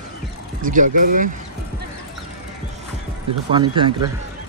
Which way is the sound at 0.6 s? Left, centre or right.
Right.